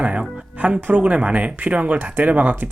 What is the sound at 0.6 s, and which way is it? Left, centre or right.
Speech, right.